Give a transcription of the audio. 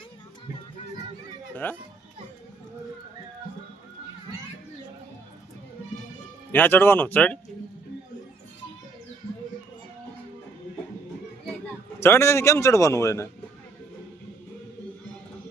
હે, ત્યાં ચડવાનું? ચડ ચડ નથી, કેમ ચડવાનું હોય એને?